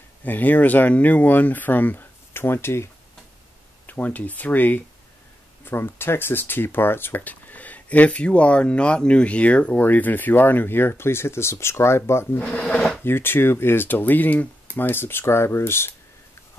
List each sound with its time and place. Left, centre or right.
0.2 s speech: left
3.8 s speech: left
12.4 s speech: centre
13.0 s speech: left